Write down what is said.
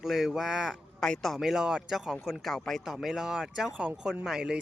เลยว่าไปต่อไม่รอด เจ้าของคนเก่าไปต่อไม่รอด เจ้าของคนใหม่เลย